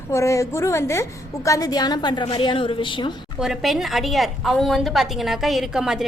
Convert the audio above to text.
ஒரு குரு வந்து உட்கார்ந்து தியானம் பண்ற மாதிரியான ஒரு விஷயம். ஒரு பெண் அடியார் அவங்க வந்து பாத்தீங்கன்னாக்கா இருக்க மாதிரி.